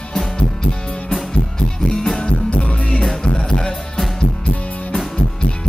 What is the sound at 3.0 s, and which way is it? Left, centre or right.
Music, centre.